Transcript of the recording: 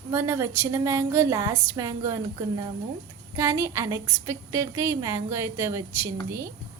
మొన్న వచ్చిన mango last mango అనుకున్నాము, కానీ అన్ఎక్స్పెక్టెడ్గా ఈ మ్యాంగో అయితే వచ్చింది.